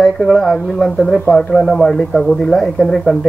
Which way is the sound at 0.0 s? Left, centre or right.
Centre.